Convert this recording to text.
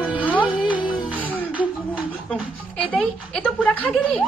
हाँ? ए दई, ये तो पूरा खा गे रे।